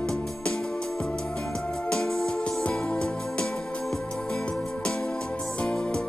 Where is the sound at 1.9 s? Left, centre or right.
Centre.